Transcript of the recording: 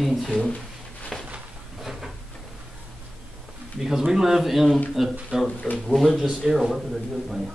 To, because we live in a religious era. What did I do with my